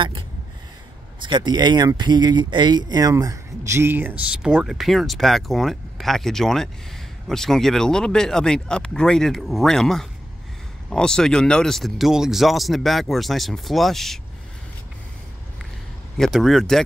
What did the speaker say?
It's got the AMG Sport Appearance Pack on it, package on it, which is going to give it a little bit of an upgraded rim. Also, you'll notice the dual exhaust in the back where it's nice and flush. You got the rear deck.